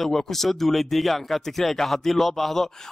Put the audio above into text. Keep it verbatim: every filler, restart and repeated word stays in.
Ku soo duulay deegaanka Tigreega haddii loo baahdo.